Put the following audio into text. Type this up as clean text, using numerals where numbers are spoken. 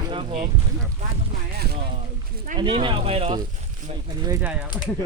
ครับผม อันนี้ไม่เอาไปเหรอ อันนี้ไม่ใช่ครับ